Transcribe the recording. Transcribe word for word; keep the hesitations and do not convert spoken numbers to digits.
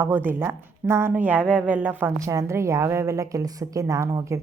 ಆಗೋದಿಲ್ಲ. ನಾನು ಯಾವ್ಯಾವೆಲ್ಲ ಫಂಕ್ಷನ್ ಅಂದರೆ ಯಾವ್ಯಾವೆಲ್ಲ ಕೆಲಸಕ್ಕೆ ನಾನು ಹೋಗಿರ್ತೀನಿ.